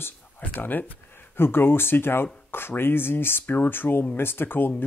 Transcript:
I've done it, who go seek out crazy, spiritual, mystical,